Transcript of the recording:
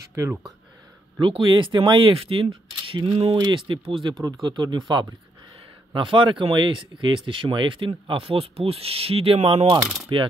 Pe look. Look-ul este mai ieftin și nu este pus de producător din fabrică. În afară că este și mai ieftin, a fost pus și de manual pe.